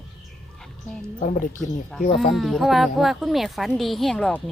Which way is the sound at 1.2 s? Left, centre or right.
Left.